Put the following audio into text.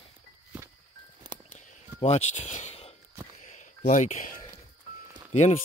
Watched like the end of